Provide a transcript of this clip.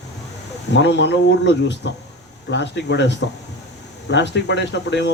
మనం మన ఊర్లో చూస్తాం, ప్లాస్టిక్ పడేస్తాం. ప్లాస్టిక్ పడేసినప్పుడు ఏమో.